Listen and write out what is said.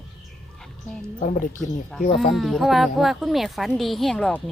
แม่น ฝันบ่ได้กินนี่ถือว่าฝันดี เพราะว่า นะคุณแม่ เพราะว่าคุณแม่ฝันดีแห้งรอบ